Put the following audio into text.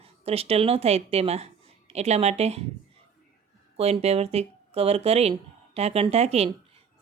Crystal ન થાય તેમાં, એટલા માટે કોઈન પેપરથી કવર કરીને ઢાંકણ ઢાંકીને.